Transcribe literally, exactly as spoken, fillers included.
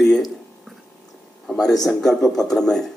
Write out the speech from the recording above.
लिए हमारे संकल्प पत्र में।